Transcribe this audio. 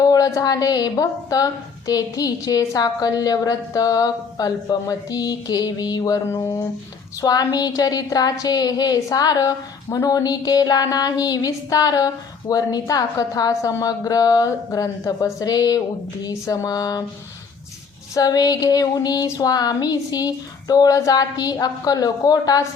टोळ झाले भक्त, तेथीचे साकल्य व्रत अल्पमती केवी वर्णू. स्वामी चरित्राचे हे सार, म्हणोनी केला नाही विस्तार. वर्णिता कथा समग्र, ग्रंथ पसरे उद्धीसम. सवे घेऊनी स्वामीसी, टोळ जाती अक्कलकोटासी.